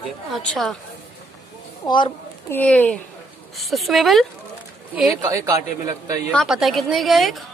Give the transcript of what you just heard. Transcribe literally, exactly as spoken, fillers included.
अच्छा, और ये स्वेबल एक एक कांटे में लगता है ये। हाँ पता है कितने का एक?